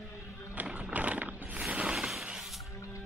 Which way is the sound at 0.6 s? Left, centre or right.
Centre.